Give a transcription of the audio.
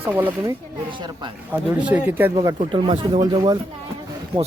बोला तुम्ही. 150 रुपये. हा, 150. किती आहेत बघा टोटल मासे जवळजवळ.